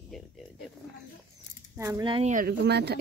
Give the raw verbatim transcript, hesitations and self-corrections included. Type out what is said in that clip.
देऊ देऊ देऊ। हाम्रो नानीहरूको माथा।